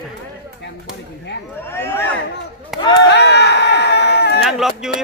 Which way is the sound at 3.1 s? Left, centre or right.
Left.